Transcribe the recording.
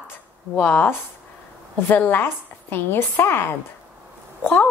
Was the last thing you said? Qual